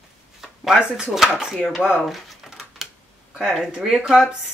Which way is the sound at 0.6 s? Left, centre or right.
Centre.